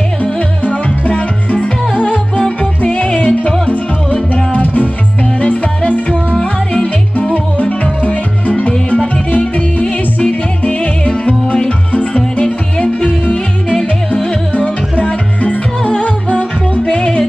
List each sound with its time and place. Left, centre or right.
0.2 s music: left
3.3 s music: centre
3.6 s music: left
5.9 s music: left
6.4 s music: left
7.6 s music: left
12.1 s music: centre
13.7 s yodeling: centre
14.5 s music: left
16.9 s music: left